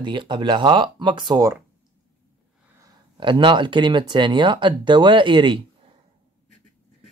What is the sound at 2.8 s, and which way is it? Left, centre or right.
Speech, centre.